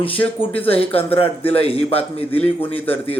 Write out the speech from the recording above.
200 कोटीचं हे कंत्राट दिलंय. ही बातमी दिली कोणी तर ती.